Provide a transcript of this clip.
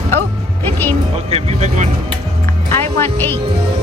Oh, picking. Okay, you pick one. I want 8.